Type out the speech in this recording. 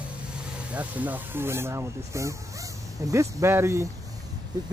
That's enough fooling around with this thing. And this battery,